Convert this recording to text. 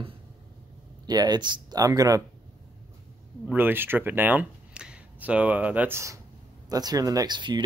Yeah, I'm gonna really strip it down. So that's here in the next few